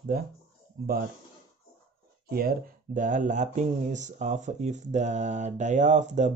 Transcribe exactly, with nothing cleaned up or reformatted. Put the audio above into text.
The bar. Here the lapping is of if the dia of the